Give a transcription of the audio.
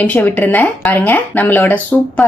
நிமிஷம் விட்டுருந்தேன். பாருங்க, நம்மளோட சூப்பர்.